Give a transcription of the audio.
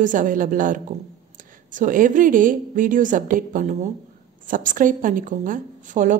அவைலபிளாக இருக்கும். So everyday videos update பண்ணுவோம். சப்ஸ்கிரைப் பண்ணிக்கோங்க, ஃபாலோ.